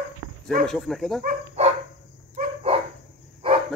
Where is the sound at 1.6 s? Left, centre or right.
Right.